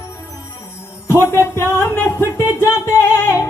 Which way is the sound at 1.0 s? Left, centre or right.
Left.